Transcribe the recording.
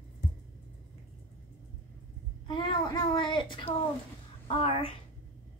I don't know what it's called. R.